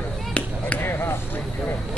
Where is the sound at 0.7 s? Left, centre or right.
Left.